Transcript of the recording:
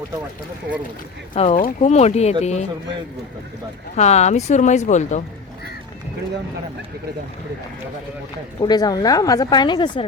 मोठा मासा ना तोवर बोलतो. हो, खूप मोठी आहे ती. सुरमईच बोलतात ते बाकी. हा, आम्ही सुरमईच बोलतो. तिकडे जाऊन काढा ना, तिकडे जाऊन, तिकडे जाऊन बघा, ते मोठं आहे. पुढे जाऊन ना, माझा पाय नाही घसर.